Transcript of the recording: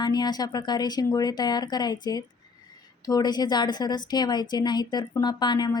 आणि अशा प्रकारे शिंगोळे तयार करायचे. थोडेसे जाडसरच ठेवायचे, नाहीतर पुन्हा पाण्यामध्ये.